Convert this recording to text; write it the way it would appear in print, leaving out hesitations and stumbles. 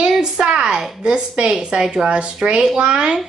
Inside this space, I draw a straight line.